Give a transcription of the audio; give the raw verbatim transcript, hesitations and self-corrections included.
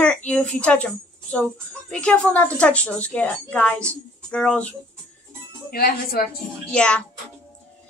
Hurt you if you touch them. So be careful not to touch those guys, girls. Whoever's watching. Yeah.